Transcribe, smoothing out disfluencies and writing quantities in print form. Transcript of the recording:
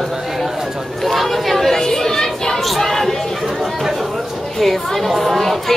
皮膚。